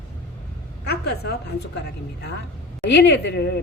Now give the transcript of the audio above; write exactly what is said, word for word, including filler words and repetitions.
깎아서 반 숟가락입니다. 얘네들을.